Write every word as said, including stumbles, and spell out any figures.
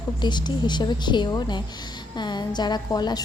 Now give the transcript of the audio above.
খুব টেস্টি হিসেবে খেয়েও নেয়। যারা কলা।